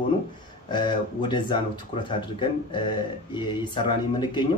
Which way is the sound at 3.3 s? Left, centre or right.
Centre.